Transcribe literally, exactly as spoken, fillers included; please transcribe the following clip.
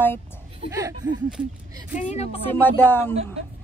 Si Madam.